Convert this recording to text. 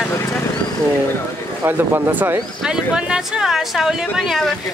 ए, अहिले त बन्द छ है? अहिले बन्द छ। साउले पनि अब।